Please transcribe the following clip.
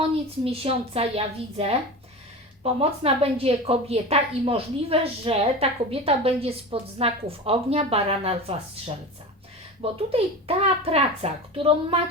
Koniec miesiąca ja widzę, pomocna będzie kobieta i możliwe, że ta kobieta będzie spod znaków ognia, barana, lwa, strzelca. Bo tutaj ta praca, którą macie,